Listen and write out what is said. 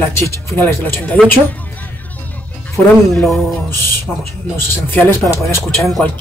La Chicha, finales del 88, fueron los esenciales para poder escuchar en